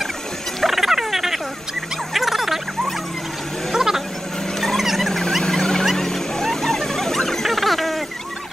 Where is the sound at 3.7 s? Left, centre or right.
Centre.